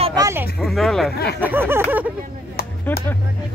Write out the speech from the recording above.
Vale. $1.